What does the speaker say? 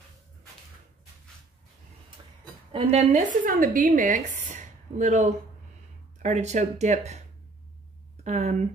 And then this is on the Bemix little artichoke dip.